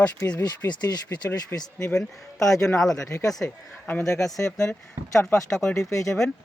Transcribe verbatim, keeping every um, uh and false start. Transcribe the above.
দশ পিস, বিশ পিস, তিরিশ পিস, চল্লিশ পিস নেবেন, তার জন্য আলাদা, ঠিক আছে? আমাদের কাছে আপনার চার পাঁচটা কোয়ালিটি পেয়ে যাবেন।